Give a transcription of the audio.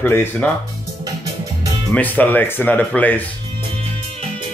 Place, you know. Mr. Lex in the place.